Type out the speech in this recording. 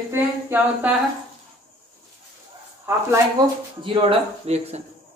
देखते हैं क्या होता है half life of zero order reaction।